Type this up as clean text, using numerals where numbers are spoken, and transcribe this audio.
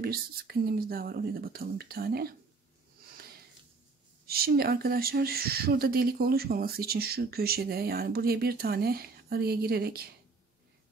Bir sık iğnemiz daha var. Oraya da batalım bir tane. Şimdi arkadaşlar şurada delik oluşmaması için şu köşede, yani buraya bir tane araya girerek.